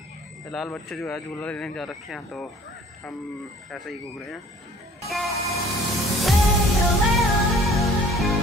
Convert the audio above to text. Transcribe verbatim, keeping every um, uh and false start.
फिलहाल बच्चे जो है झूला लेने जा रखे हैं, तो हम ऐसे ही घूम रहे हैं।